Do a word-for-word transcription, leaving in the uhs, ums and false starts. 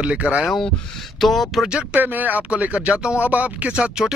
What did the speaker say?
लेकर आया हूँ। तो प्रोजेक्ट पे मैं आपको लेकर जाता हूँ। अब आपके साथ छोटे।